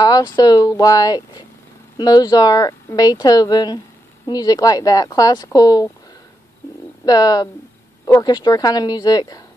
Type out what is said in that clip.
I also like Mozart, Beethoven, music like that, classical, orchestra kind of music.